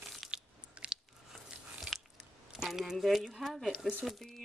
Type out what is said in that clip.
And then there you have it. This will be